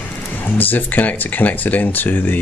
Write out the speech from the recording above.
ZIF connector connected into the